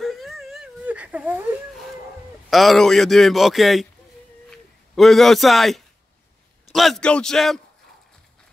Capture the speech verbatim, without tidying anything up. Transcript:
I don't know what you're doing, but okay. Here we go, Ty. Let's go, champ.